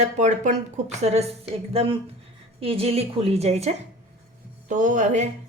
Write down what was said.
પડ પણ ખૂબ સરસ એકદમ ઇઝીલી ખુલી જાય છે. તો હવે.